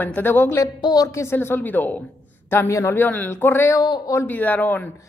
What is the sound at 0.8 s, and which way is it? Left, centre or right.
Speech, left.